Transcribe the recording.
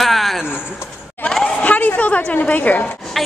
How do you feel about Daniel Baker?